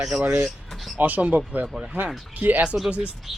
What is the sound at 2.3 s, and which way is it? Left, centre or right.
Speech, right.